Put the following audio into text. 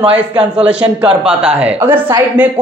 Noise cancellation कर पाता है। अगर साइड में